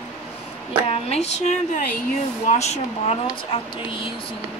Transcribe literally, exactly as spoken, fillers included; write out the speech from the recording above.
Yeah, make sure that you wash your bottles after using.